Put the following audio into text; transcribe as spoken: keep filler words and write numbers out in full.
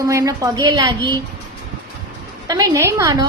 હું એમના પગે લાગી. તમે નહીં માનો.